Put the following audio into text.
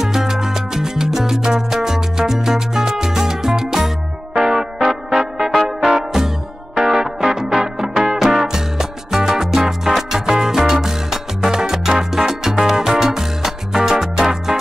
(no speech)